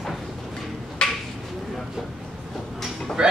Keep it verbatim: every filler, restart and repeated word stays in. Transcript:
For